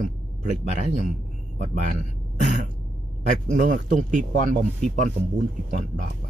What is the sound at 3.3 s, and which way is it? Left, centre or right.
Speech, right.